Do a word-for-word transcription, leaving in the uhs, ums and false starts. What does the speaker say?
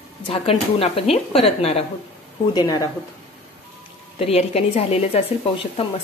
झाकण ठेवून आपण हे परतणार आहोत, होऊ देणार आहोत. तर या ठिकाणी झालेलंच असेल, पाहू शकता. मस्त.